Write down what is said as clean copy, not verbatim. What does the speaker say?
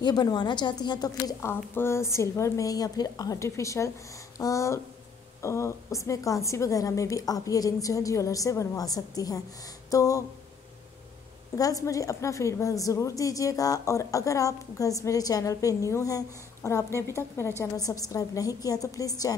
ये बनवाना चाहती हैं तो फिर आप सिल्वर में या फिर आर्टिफिशियल उसमें कांसी वगैरह में भी आप ये रिंग्स जो है ज्वेलर से बनवा सकती हैं। तो गर्ल्स मुझे अपना फीडबैक ज़रूर दीजिएगा और अगर आप गर्ल्स मेरे चैनल पे न्यू हैं और आपने अभी तक मेरा चैनल सब्सक्राइब नहीं किया तो प्लीज़ चैनल।